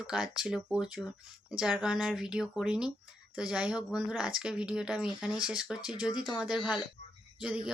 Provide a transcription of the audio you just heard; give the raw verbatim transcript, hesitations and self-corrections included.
কাজ ছিল প্রচুর, যার কারণে আর ভিডিও করিনি। তো যাই হোক বন্ধুরা, আজকের ভিডিওটা আমি এখানেই শেষ করছি। যদি তোমাদের ভালো যদি কেউ।